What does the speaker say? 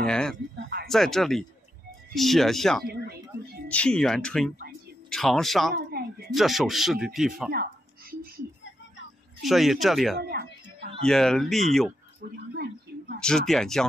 年在这里写下《沁园春·长沙》这首诗的地方，所以这里也立有指点江。